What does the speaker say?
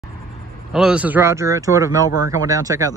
Hello, this is Roger at Toyota of Melbourne. Come on down, check out